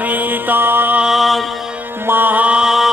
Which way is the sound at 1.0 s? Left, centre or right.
Centre.